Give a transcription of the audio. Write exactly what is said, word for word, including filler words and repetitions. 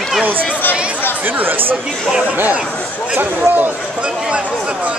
Girls interested. Man,